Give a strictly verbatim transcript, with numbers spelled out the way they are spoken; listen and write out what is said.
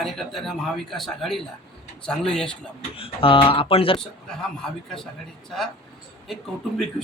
कार्यकर्त्यांना, महाविकास आघाडीला चांगलं यश लाभलं. अ, आपण जर हा महाविकास आघाडीचा एक कौटुंबिक विषय.